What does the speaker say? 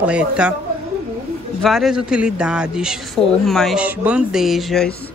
Completa. Várias utilidades, formas, bandejas.